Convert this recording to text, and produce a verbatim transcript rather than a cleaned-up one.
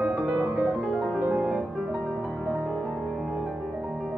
(no speech)